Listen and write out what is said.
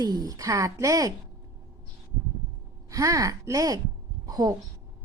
4 ขาดเลข 5 เลข 6